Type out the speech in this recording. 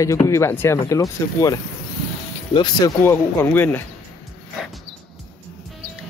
Cho quý vị bạn xem là cái lốp sơ cua này, lốp sơ cua cũng còn nguyên này.